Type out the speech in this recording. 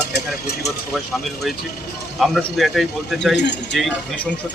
এখানে প্রতিবাদ সভায় সামিল হয়েছি। আমরা শুধু এটাই বলতে চাই যে নৃশংসতা।